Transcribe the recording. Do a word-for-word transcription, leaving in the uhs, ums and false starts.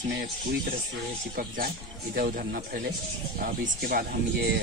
में पूरी तरह से चिपक जाए, इधर उधर न फैले। अब इसके बाद हम ये।